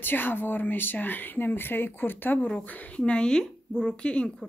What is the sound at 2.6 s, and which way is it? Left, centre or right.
Speech, left.